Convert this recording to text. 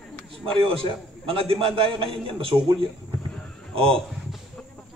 Mario Joseph, mangademanda ya kanyan yan, masukul ya. O.